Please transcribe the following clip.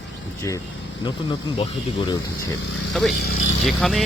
যে নতুন নতুন বসতি গড়ে উঠেছে। তবে যেখানে